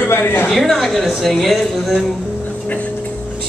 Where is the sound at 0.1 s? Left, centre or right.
Left.